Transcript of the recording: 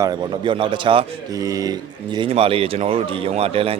တယ်ပေါ့နော်ပြီးတော့နောက်တခြားဒီညီလေးညီမလေးတွေကျွန်တော်တို့ဒီရုံးက talent။